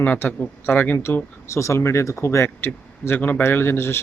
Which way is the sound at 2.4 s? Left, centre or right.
Left.